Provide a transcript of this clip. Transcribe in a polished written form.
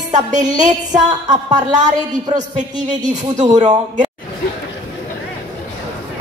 Questa bellezza a parlare di prospettive di futuro.